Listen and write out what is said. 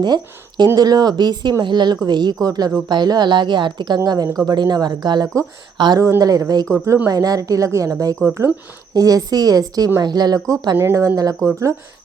ఇందులో బీసీ మహిళలకు 1000 కోట్ల రూపాయలు, అలాగే ఆర్థికంగా వెనుకబడిన వర్గాలకు 620 కోట్లు, మైనారిటీలకు 80 కోట్లు, ఎస్సీ ఎస్టీ మహిళలకు 1200 కోట్లు.